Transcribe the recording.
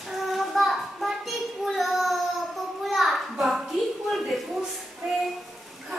Baticul popular. Baticul depus pe